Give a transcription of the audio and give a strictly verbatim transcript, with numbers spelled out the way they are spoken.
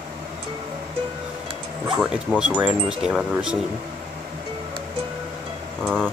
It's, it's the most randomest game I've ever seen. Uh.